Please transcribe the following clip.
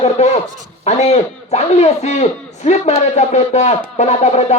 करतो आणि चांगली अशी स्लिप मारण्याचा प्रयत्न, पण आतापर्यंत.